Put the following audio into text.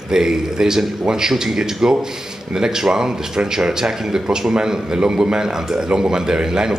There is one shooting here to go. In the next round, the French are attacking the crossbowman, the longbowman, and the longbowman. They're in line of